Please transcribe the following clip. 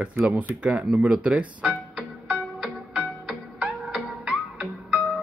Esta es la música número 3.